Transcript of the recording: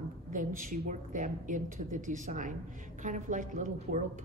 Then she worked them into the design, kind of like little whirlpools.